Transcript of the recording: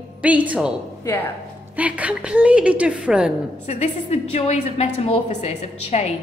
Beetle. Yeah. They're completely different. So this is the joys of metamorphosis, of change.